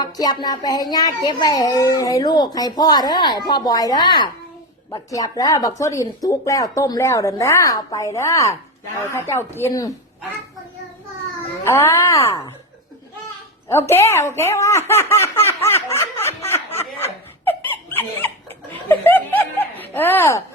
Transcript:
บักเขียบนะไปให้ย่าเก็บไว้ให้ลูกให้พ่อเด้อให้พ่อบอยเด้อ บักเขียบเด้อบักโซดินทุกแล้วต้มแล้วเด้อเอาไปเด้อให้ข้าเจ้ากิน เออ โอเค โอเคว่ะ เออ